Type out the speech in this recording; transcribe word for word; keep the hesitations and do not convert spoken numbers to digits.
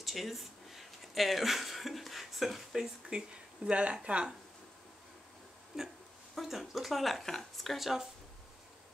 Bitches. So basically זה הלהקה. לא, זאת לא הלהקה. Scratch off.